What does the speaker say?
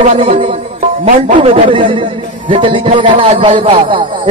बानी मंटू बेदर्दी जी जेके लिखल गाना आज बाजता।